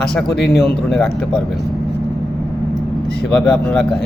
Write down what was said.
আশা করি নিয়ন্ত্রণে রাখতে পারবেন। সেভাবে আপনারা।